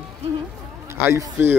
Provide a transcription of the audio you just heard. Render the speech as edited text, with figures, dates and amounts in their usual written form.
How you feel?